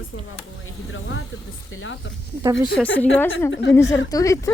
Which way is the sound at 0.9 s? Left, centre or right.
Left.